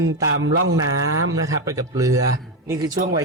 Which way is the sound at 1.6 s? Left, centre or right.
Right.